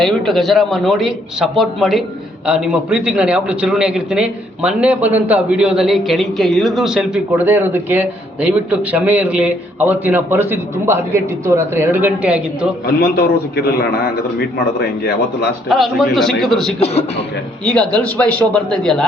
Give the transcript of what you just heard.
ದಯವಿಟ್ಟು ಗಜರಾಮ ನೋಡಿ ಸಪೋರ್ಟ್ ಮಾಡಿ. ನಿಮ್ಮ ಪ್ರೀತಿಗೆ ನಾನು ಯಾವಾಗಲೂ ಚಿರಋಣಿಯಾಗಿರ್ತೀನಿ. ಮೊನ್ನೆ ಬಂದಂಥ ವಿಡಿಯೋದಲ್ಲಿ ಕೆಳಕ್ಕೆ ಇಳಿದು ಸೆಲ್ಫಿ ಕೊಡದೇ ಇರೋದಕ್ಕೆ ದಯವಿಟ್ಟು ಕ್ಷಮೆ ಇರಲಿ. ಅವತ್ತಿನ ಪರಿಸ್ಥಿತಿ ತುಂಬ ಹದಗೆಟ್ಟಿತ್ತು, ರಾತ್ರಿ 2 ಗಂಟೆ ಆಗಿತ್ತು. ಹನುಮಂತ ಅವರು ಸಿಕ್ಕಿರ್ಲಿಲ್ಲ ಅಣ್ಣ, ಹಂಗಾದ್ರೆ ಮೀಟ್ ಮಾಡಿದ್ರೆ ಹೆಂಗೆ ಅವತ್ತು ಲಾಸ್ಟ್? ಅಲ್ಲ, ಹನುಮಂತು ಸಿಕ್ಕಿದ್ರು. ಈಗ ಗರ್ಲ್ಸ್ ಬಾಯ್ ಶೋ ಬರ್ತಾ ಇದೆಯಲ್ಲ.